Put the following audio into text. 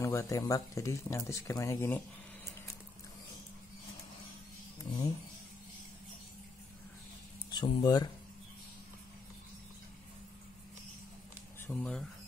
Gua tembak, jadi nanti skemanya gini. Ini sumber.